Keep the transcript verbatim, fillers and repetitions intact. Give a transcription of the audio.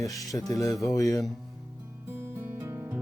Jeszcze tyle wojen.